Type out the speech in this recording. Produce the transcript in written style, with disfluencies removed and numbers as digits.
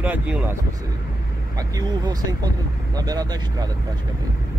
Lá, se você... Aqui uva você encontra na beira da estrada praticamente.